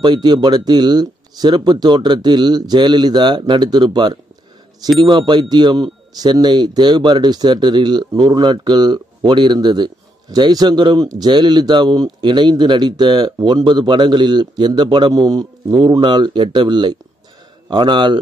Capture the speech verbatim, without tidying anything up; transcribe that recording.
பைத்தியம் படத்தில் சிறப்பு தோற்றத்தில் ஜெயலலிதா நடித்திருப்பார். சினிமா பைத்தியம் சென்னை தேவிபாரடைஸ் தியேட்டரில் நூறு நாட்கள் ஓடியிருந்தது. ஜெய்சங்கரும் ஜெயலலிதாவும் இணைந்து நடித்த ஒன்பது படங்களில் எந்த படமும் நூறு நாள் எட்டவில்லை. ஆனால்.